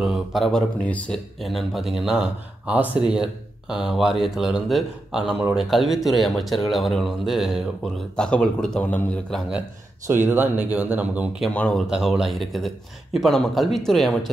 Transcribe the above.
பரபரப்பு நியூஸு என்னென்னு பார்த்தீங்கன்னா, ஆசிரியர் வாரியத்திலிருந்து நம்மளுடைய கல்வித்துறை அமைச்சர்கள் அவர்கள் வந்து ஒரு தகவல் கொடுத்த வண்ணம் இருக்கிறாங்க. ஸோ இதுதான் இன்றைக்கி வந்து நமக்கு முக்கியமான ஒரு தகவலாக இருக்குது. இப்போ நம்ம கல்வித்துறை அமைச்சர்.